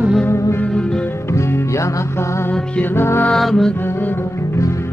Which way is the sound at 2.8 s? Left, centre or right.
Left.